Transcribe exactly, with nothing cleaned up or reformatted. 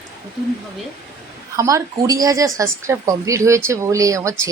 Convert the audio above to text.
নতুনভাবে। আমার কুড়ি হাজার সাবস্ক্রাইব কমপ্লিট হয়েছে বলে আমার ছেলে।